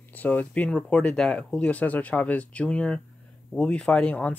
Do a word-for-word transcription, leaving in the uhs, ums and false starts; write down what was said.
So it's being reported that Julio Cesar Chavez Junior will be fighting on